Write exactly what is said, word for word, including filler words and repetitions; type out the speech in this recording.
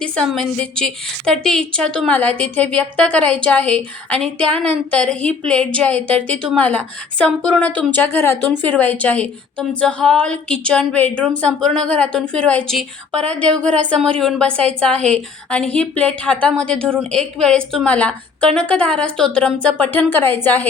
संबंधीची तर ती इच्छा तुम्हाला तिथे व्यक्त करायची आहे आणि त्यानंतर ही प्लेट जी आहे तर ती तुम्हाला संपूर्ण तुमच्या घरातून फिरवायची आहे. तुमचं hall, kitchen, bedroom संपूर्ण घरातून फिरवायची, परत देवघरासमोर येऊन बसायचं आहे आणि ही प्लेट हातामध्ये धरून एक वेळेस तुम्हाला कनकधारा स्तोत्रमचं पठण करायचं आहे.